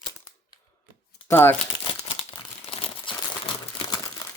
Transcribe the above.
Так.